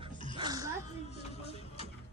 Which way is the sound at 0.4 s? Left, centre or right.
Centre.